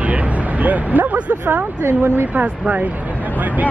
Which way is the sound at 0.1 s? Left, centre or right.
Right.